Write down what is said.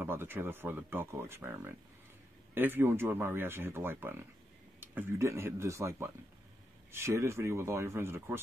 About the trailer for the Belko Experiment. If you enjoyed my reaction, hit the like button. If you didn't, hit the dislike button. Share this video with all your friends, and of course,